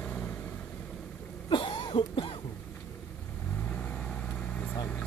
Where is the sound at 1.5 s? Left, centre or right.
Left.